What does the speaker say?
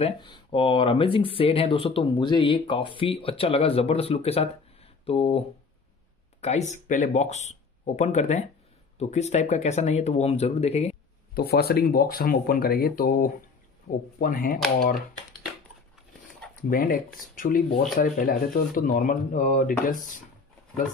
हैं और amazing set है दोस्तों। तो मुझे ये काफ़ी अच्छा लगा ज़बरदस्त लुक के साथ। तो गाइस पहले बॉक्स ओपन करते हैं, तो किस टाइप का कैसा नहीं है तो वो हम ज़रूर देखेंगे। तो first setting box हम ओपन करेंगे, तो ओपन है और बैंड एक्चुअली बहुत सारे पहले आते तो normal details plus.